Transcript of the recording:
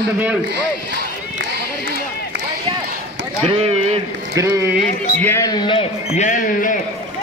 The ball. Green, green, yellow, yellow.